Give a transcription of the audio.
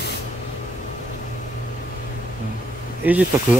이 집도 그